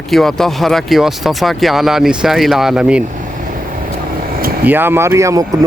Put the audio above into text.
ওয়া তাহহারাকি ওয়াসতাফাকি আলা নিসাইল আলামিন। ইয়া মারিয়াম।